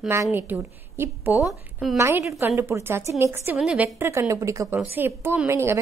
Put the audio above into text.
Magnitude. இப்போது நம்ம magnitude கண்டுபிடிச்சாச்சு. நெக்ஸ்ட் வந்து வெக்டர் கண்டுபிடிக்க போகிறோம். ஸோ எப்போவுமே நீங்கள்